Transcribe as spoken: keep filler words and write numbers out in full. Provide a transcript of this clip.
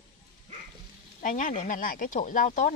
Đây nhá, để mẹ lại cái chỗ rau tốt.